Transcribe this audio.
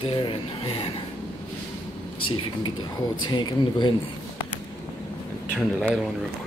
There, and man, see if you can get the whole tank. I'm gonna go ahead and turn the light on real quick.